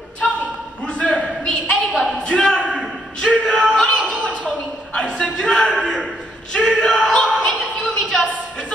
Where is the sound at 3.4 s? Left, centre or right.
Right.